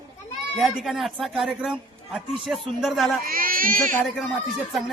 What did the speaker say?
या ठिकाणी आजचा कार्यक्रम अतिशय सुंदर झाला. तुमचा कार्यक्रम अतिशय चांगल्या.